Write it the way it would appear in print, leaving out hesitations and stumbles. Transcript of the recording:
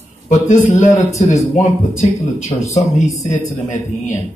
But this letter to this one particular church, something he said to them at the end.